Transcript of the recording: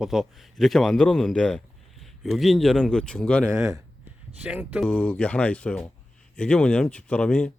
이렇게 만들었는데 여기 이제는 그 중간에 생뜨게 하나 있어요. 이게 뭐냐면 집사람이.